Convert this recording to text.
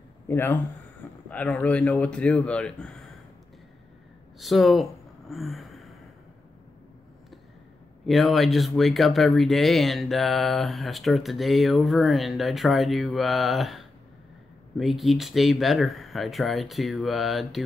I don't really know what to do about it. So, I just wake up every day and I start the day over, and I try to make each day better. I try to do